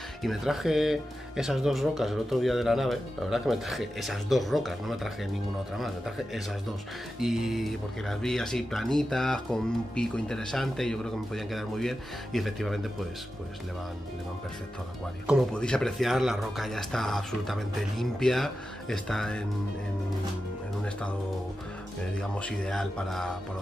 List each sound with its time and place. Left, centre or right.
0.2 s speech: centre
15.2 s speech: centre
22.2 s speech: centre